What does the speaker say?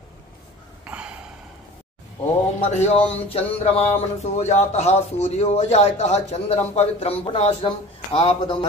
ओम हरि ओम चंद्रमा मनसो जातः सूर्यो अजायतः चंद्रम पवित्रं पुनाशनम आपदं।